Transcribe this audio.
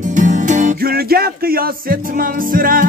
Gulga qiyos etmam sira.